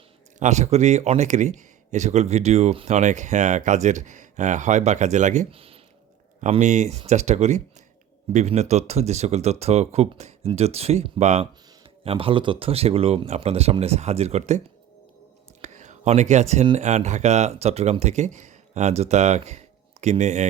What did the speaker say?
আশা করি অনেকেরই এ সকল ভিডিও অনেক কাজের হয় বা কাজে লাগে। আমি চেষ্টা করি বিভিন্ন তথ্য, যে সকল তথ্য খুব জোৎসই বা ভালো তথ্য, সেগুলো আপনাদের সামনে হাজির করতে। অনেকে আছেন ঢাকা, চট্টগ্রাম থেকে জুতা কিনে।